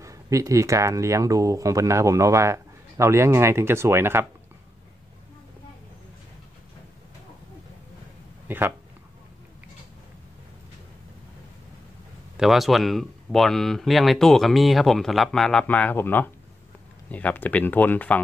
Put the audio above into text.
วิธีการเลี้ยงดูของเพิ่นนะครับผมเนาะว่าเราเลี้ยงยังไงถึงจะสวยนะครับ นี่ครับ แต่ว่าส่วนบอนเลี้ยงในตู้ก็มีครับผม รับมาครับผมเนาะ นี่ครับ จะเป็นโทนฝั่ง